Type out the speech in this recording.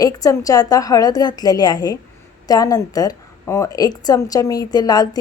1 चमचा आता हळद घातलेली आहे. त्यानंतर 1 चमचा मी इथे लाल